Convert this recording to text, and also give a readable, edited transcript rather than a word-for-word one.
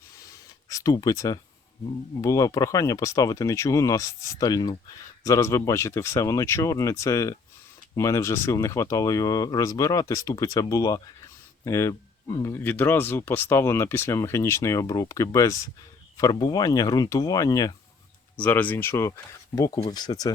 Ступиця. Було прохання поставити не чугунну, а стальну. Зараз ви бачите, все воно чорне. Це у мене вже сил не хватало його розбирати. Ступиця була відразу поставлена після механічної обробки, без фарбування, ґрунтування. Зараз з іншого боку ви все це.